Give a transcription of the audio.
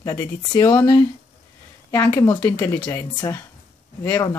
La dedizione e anche molta intelligenza, vero o no?